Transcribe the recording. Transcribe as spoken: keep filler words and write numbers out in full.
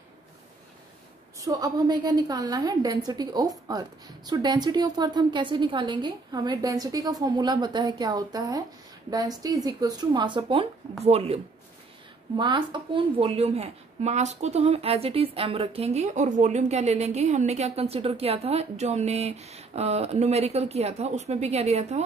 सो, अब हमें क्या निकालना है? Density of earth. So density of earth हम कैसे निकालेंगे? हमें डेंसिटी का फॉर्मूला पता है क्या होता है, density is equals to mass upon volume. Mass upon volume है, मास को तो हम as it is M रखेंगे और वॉल्यूम क्या ले लेंगे, हमने क्या कंसिडर किया था, जो हमने न्यूमेरिकल किया था उसमें भी क्या लिया था।